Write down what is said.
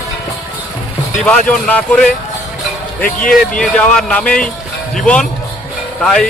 বিভাজন না করে এগিয়ে নিয়ে যাওয়ার নামেই জীবন। তাই।